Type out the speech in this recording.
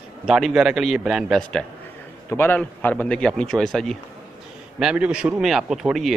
दाढ़ी वगैरह के लिए ये ब्रांड बेस्ट है। तो बहरहाल हर बंदे की अपनी चॉइस है जी। मैं वीडियो के शुरू में आपको थोड़ी ये।